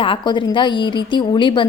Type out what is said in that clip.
ಹಾಕೋದ್ರಿಂದ ಈ ರೀತಿ ಹುಳಿ ಬಂದು.